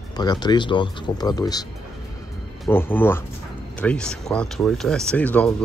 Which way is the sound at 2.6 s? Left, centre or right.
Centre.